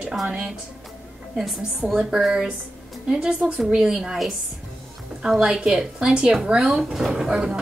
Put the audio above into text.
On it and some slippers, and it just looks really nice. I like it. Plenty of room. Where are we going?